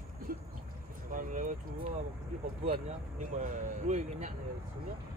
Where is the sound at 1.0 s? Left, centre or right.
Centre.